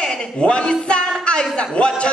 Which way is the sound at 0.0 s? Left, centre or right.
Left.